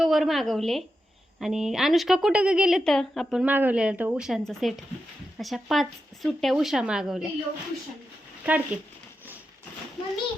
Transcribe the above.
Cover मागवले. आणि अनुष्का कुठं गेले तर आपण मागवलेलं तर उशांचा सेट, अशा पाच सुट्ट्या उशा मागवल्या. काढ की. मम्मी.